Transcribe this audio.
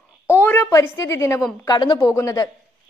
ഓരോ പരിസ്ഥിതി ദിനവും കടന്നുപോകുന്നത്.